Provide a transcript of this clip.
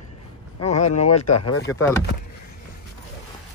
Vamos a dar una vuelta, a ver qué tal.